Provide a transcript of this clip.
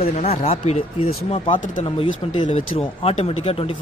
என்னென்னா ரேப்பிடு. இதை சும்மா பாத்திரத்தை நம்ம யூஸ் பண்ணிட்டு இதில் வச்சிருவோம். ஆட்டோமேட்டிக்காக 24.